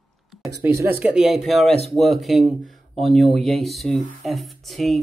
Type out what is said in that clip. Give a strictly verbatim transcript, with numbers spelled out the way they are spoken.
X B. So let's get the A P R S working on your Yaesu F T.